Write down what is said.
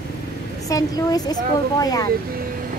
St. Louis School po yan.